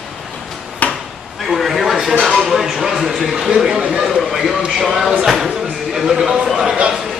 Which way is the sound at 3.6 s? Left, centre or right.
Centre.